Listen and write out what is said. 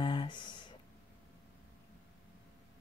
S.